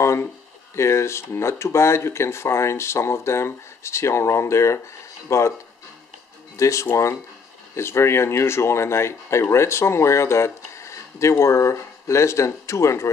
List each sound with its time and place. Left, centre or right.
0.0 s a sound: left
0.7 s speech: left
6.5 s speech: left